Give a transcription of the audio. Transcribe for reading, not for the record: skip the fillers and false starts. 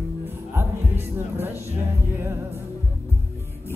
Обнялись на прощание.